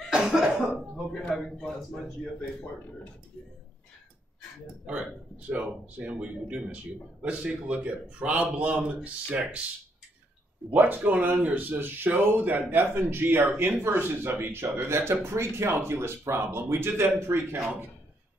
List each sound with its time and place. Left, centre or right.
0.1 s cough: centre
1.3 s a man's voice: centre
4.8 s speech: right
10.7 s speech: right